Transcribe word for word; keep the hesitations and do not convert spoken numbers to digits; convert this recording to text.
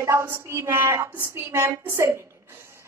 Down stream है, up stream है, इससे रिलेटेड।